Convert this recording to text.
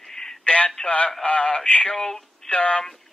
that showed